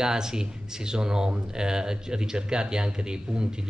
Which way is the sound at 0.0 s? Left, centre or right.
Right.